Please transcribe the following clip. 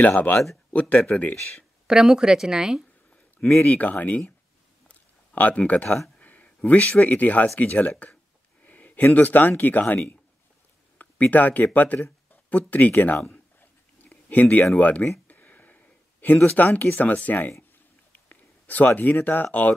इलाहाबाद, उत्तर प्रदेश। प्रमुख रचनाएं: मेरी कहानी, आत्मकथा, विश्व इतिहास की झलक, हिंदुस्तान की कहानी, पिता के पत्र पुत्री के नाम। हिंदी अनुवाद में हिंदुस्तान की समस्याएं, स्वाधीनता और।